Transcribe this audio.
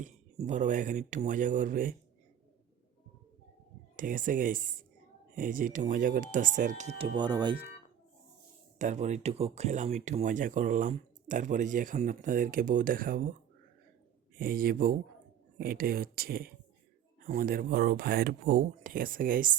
বড় ভাই এখন একটু মজা করবে, ঠিক আছে গাইস। এই যে একটু মজা করতেছে আর কি একটু বড় ভাই। তারপরে একটু কোক খেলাম, একটু মজা করলাম। তারপরে যে এখন আপনাদেরকে বউ দেখাবো। এই যে বউ, এটাই হচ্ছে আমাদের বড় ভাইয়ের বউ, ঠিক আছে গাইস।